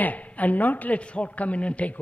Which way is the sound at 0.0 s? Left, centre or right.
Left.